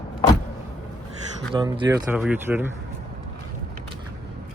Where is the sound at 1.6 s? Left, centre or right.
Centre.